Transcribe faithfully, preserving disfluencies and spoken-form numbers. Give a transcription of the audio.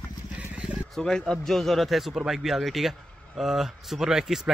So guys अब जो ज़रूरत है, सुपर बाइक भी आ गई, ठीक है। सुपर बाइक की।